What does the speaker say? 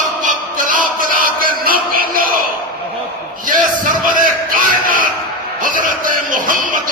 पिला पिला के ना पहनो। ये सरवर कायनात हजरत मोहम्मद।